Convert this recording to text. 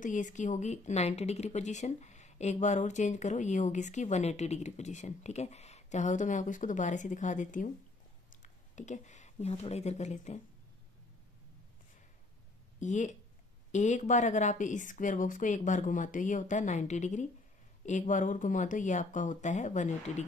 तो ये इसकी होगी 90 डिग्री पोजीशन। एक बार और चेंज करो, ये होगी इसकी 180 डिग्री पोजीशन। ठीक है, चाहो तो मैं आपको इसको दोबारा से दिखा देती हूँ। ठीक है, यहाँ थोड़ा इधर कर लेते हैं। ये एक बार अगर आप इस स्क्वायर बॉक्स को एक बार घुमाते हो ये होता है 90 डिग्री, एक बार और घुमाते हो ये आपका होता है 180 डिग्री।